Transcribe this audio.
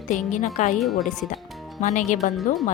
ತೆಂಗಿನಕಾಯಿ ಒಡೆಸಿದ. ಮನೆಗೆ ಬಂದು.